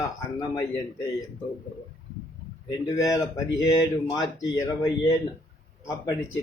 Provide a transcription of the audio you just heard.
అన్నమయ్య అంటే ఎంతో గౌరవం. 2017 మార్చి 27 అప్పటి.